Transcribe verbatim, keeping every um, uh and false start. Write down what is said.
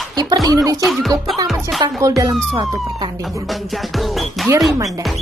Kiper di Indonesia juga pernah mencetak gol dalam suatu pertandingan. Gary Mandagi.